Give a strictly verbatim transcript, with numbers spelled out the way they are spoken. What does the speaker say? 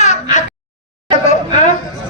हा?